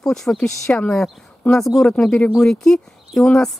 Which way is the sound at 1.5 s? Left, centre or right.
Centre.